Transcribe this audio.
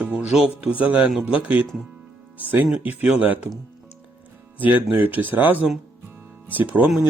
Жовту, зелену, блакитну, синю і фіолетову. З'єднуючись разом, ці промені.